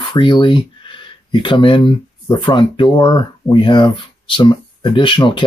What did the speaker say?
Freely. You come in the front door. We have some additional